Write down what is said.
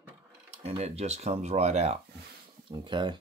And it just comes right out. Okay.